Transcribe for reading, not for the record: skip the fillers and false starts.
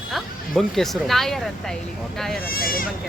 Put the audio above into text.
Bunk ಹೆಸರು? ನಾಯರ್ ಅಂತ ಹೇಳಿ, ನಾಯರ್ ಅಂತ ಹೇಳಿ ಬಂಕ್.